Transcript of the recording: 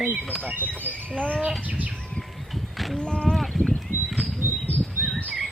Tinatakot niya.